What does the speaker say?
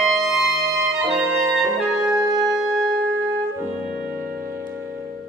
(no speech)